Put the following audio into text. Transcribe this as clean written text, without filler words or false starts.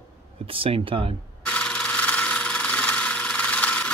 at the same time.